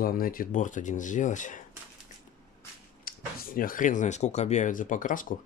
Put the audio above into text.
Главное, этот борт один сделать. Я хрен знает, сколько объявят за покраску.